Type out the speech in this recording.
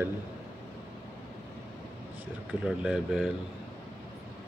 Circular level.